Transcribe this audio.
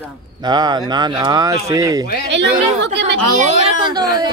Ah, no, ah, sí. Es lo mismo que metí allá cuando...